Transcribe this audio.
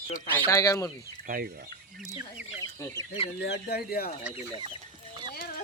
Tiger মুরগি। Tiger.